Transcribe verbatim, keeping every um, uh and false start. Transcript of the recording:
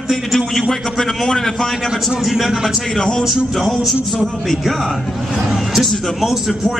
Thing to do when you wake up in the morning. If I ain't never told you nothing, I'm gonna tell you the whole truth, the whole truth, so help me God. This is the most important.